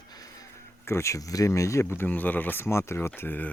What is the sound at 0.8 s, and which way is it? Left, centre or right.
Speech, left.